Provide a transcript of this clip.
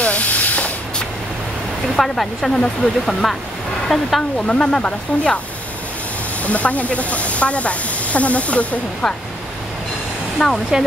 这个发热板就上氚的速度就很慢。但是当我们慢慢把它松掉，我们发现这个发热板上氚的速度却很快。那我们现在。